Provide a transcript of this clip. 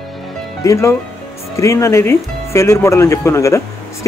దీంట్లో స్క్రీన్ అనేది failure model అని చెప్పుకున్నాం కదా.